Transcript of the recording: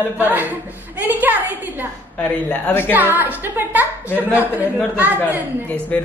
പറയൂ. എനിക്കറിയത്തില്ല. അറിയില്ല. അതൊക്കെ ഇഷ്ടപ്പെട്ട വരുന്നിടത്ത്.